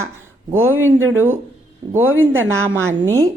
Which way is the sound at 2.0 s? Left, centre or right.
Right.